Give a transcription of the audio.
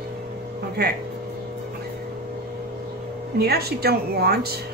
Okay. And you actually don't want